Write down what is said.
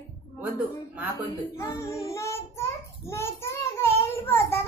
వద్దు, మాకొద్దు. వెళ్ళిపోతారు.